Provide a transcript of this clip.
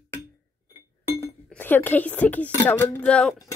Okay, he's taking his stomach though.